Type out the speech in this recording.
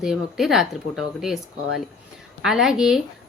ఉదయం ఒకటి, రాత్రిపూట ఒకటి వేసుకోవాలి. అలాగే.